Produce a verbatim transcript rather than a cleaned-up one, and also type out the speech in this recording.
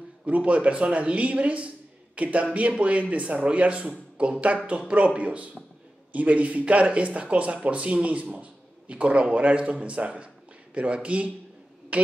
Grupo de personas libres que también pueden desarrollar sus contactos propios y verificar estas cosas por sí mismos y corroborar estos mensajes. Pero aquí